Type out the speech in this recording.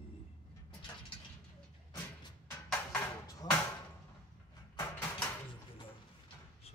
Zero 3.